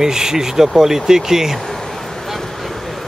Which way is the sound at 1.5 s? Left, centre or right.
Centre.